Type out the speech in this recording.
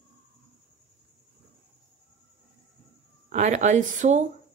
Are also.